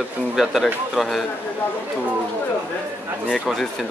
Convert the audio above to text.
Ten wiaterek trochę tu niekorzystnie.